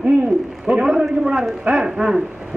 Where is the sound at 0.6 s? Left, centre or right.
Right.